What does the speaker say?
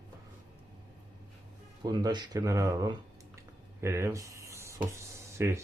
Bunu da şu kenara alalım. Gelelim sosis.